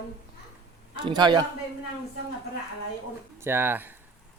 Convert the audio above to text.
กินข้าวยัง จ้า